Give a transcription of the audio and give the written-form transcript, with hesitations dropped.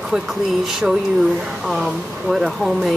Quickly show you what a homemade